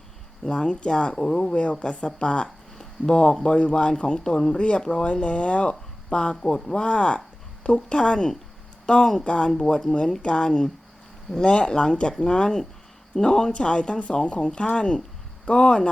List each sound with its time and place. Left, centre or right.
0.5 s speech: left
4.8 s speech: centre
5.0 s speech: left